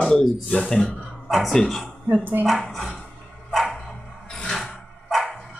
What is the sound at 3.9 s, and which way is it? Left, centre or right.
Dog, centre.